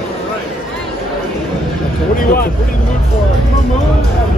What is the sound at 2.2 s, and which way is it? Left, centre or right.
Speech, left.